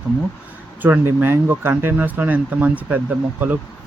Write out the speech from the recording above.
చూడండి, మ్యాంగో కంటైనర్స్లోనే ఎంత మంచి పెద్ద మొక్కలు.